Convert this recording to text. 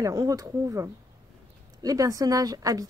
Alors on retrouve les personnages habituels.